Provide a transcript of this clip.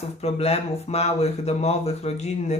problemów małych, domowych, rodzinnych.